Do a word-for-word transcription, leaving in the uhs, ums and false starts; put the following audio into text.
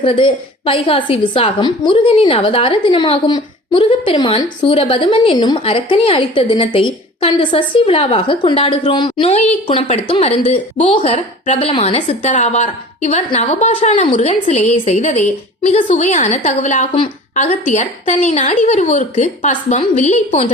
வைகாசி விசாகம் முருகனின் அவதார தினமாகும். முருகப்பெருமான் சூரபதுமன் என்னும் அரக்கனை அழித்த தினத்தை கந்த சஷ்டி விழாவாக கொண்டாடுகிறோம். நோயை குணப்படுத்தும் மருந்து. போகர் பிரபலமான சித்தராவார். இவர் நவபாஷான முருகன் சிலையை செய்ததே மிக சுவையான தகவலாகும். அகத்தியர் தன்னை நாடி வருவோருக்கு பஸ்பம், வில்லை போன்ற